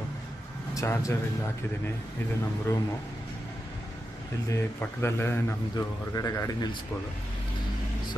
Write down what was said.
Charger ಇಲ್ಲಿ ಹಾಕಿದ್ದೀನಿ. ಇದು ನಮ್ಮ ರೂಮು. ಇಲ್ಲಿ ಪಕ್ಕದಲ್ಲೇ ನಮ್ಮದು ಹೊರಗಡೆ ಗಾಡಿ ನಿಲ್ಲಿಸ್ಬೋದು. ಸೊ.